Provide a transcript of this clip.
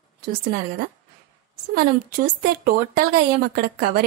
చూస్తున్నారు కదా. సో మనం చూస్తే టోటల్గా ఏం అక్కడ కవర్.